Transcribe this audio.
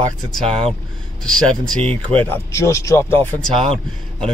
Back to town for 17 quid. I've just dropped off in town and